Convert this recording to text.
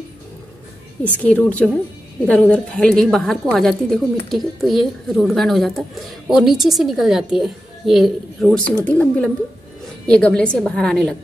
इसकी रूट जो है इधर उधर फैल गई, बाहर को आ जाती है देखो मिट्टी के, तो ये रूट बैंड हो जाता है और नीचे से निकल जाती है। ये रूट से होती है लंबी लंबी, ये गमले से बाहर आने लगती।